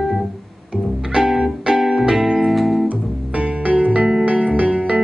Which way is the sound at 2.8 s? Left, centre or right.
Right.